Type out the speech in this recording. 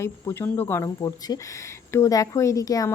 প্রচণ্ড গরম পড়ছে। তো দেখো এইদিকে আমার।